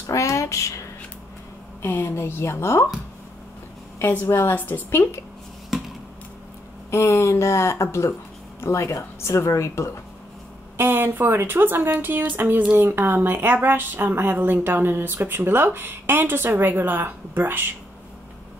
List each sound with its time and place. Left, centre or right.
0.0 s a sound: left
1.8 s a woman's voice: left
4.3 s a woman's voice: left
4.9 s a woman's voice: left
6.9 s a woman's voice: left
10.8 s a woman's voice: right